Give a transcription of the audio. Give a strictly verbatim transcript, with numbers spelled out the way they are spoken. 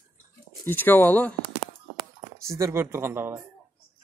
Ички абалы сиздер көрүп тургандагыдай.